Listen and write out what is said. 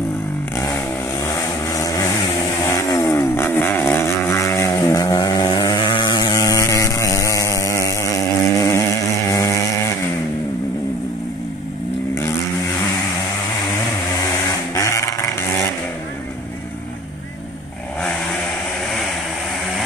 (no speech)